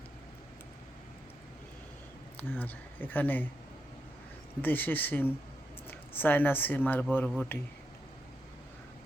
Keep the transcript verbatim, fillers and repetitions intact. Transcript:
আর এখানে দেশি সিম, চায়না সিম আর বরবটি।